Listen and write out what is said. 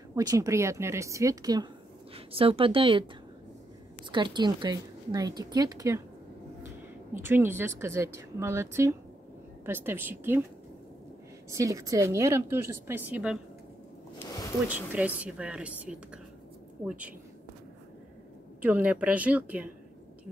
Очень приятные расцветки. Совпадает с картинкой на этикетке. Ничего нельзя сказать. Молодцы поставщики. Селекционерам тоже спасибо. Очень красивая расцветка. Очень. Темные прожилки.